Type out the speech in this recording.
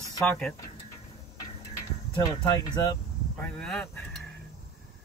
Socket until it tightens up like that.